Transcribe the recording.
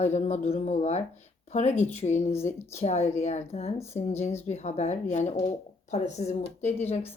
Ayrılma durumu var. Para geçiyor elinize iki ayrı yerden. Sevineceğiniz bir haber. Yani o para sizi mutlu edecek.